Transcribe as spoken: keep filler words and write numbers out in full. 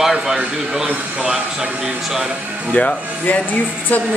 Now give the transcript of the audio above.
Firefighter, do the building collapse, I can be inside it. Yeah. Yeah, do you suddenly